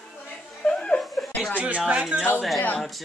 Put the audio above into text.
Y'all, you know that, don't you?